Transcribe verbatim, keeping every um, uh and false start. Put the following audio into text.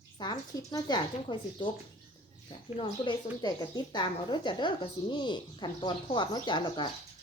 สามคลิปเนาะจ้ะจังค่อยสิจบ จ้ะพี่น้องผู้ใดสนใจก็ติดตามเอาเด้อจ้ะเด้อก็สิมีขั้นตอนทอดเนาะจ้ะแล้วก็